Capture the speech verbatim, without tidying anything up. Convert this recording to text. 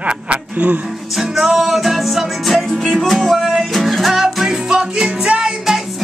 To know that something takes people away every fucking day makes